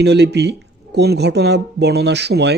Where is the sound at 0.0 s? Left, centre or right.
Right.